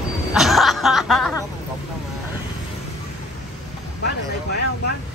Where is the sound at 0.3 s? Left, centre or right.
Centre.